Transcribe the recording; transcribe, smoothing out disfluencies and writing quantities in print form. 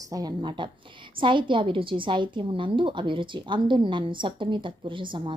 వస్తాయన్నమాట. సాహిత్యాభిరుచి, సాహిత్యము నందు అభిరుచి. అందున్నన్ సప్తమి తత్పురుష సమాసం.